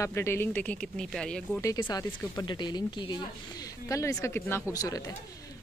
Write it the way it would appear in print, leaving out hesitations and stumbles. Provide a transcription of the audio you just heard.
आप डिटेलिंग देखें कितनी प्यारी है, गोटे के साथ इसके ऊपर डिटेलिंग की गई है। कलर इसका कितना खूबसूरत है।